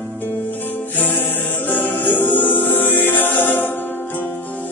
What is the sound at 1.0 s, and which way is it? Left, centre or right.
Music, left.